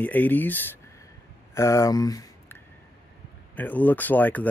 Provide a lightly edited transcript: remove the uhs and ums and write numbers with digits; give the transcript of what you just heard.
The 80s. It looks like